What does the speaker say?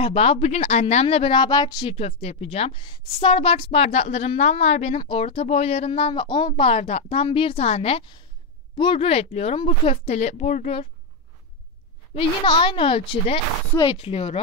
Merhaba, bugün annemle beraber çiğ köfte yapacağım. Starbucks bardaklarımdan var benim, orta boylarından ve o bardaktan bir tane bulgur ekliyorum. Bu köfteli bulgur. Ve yine aynı ölçüde su ekliyorum.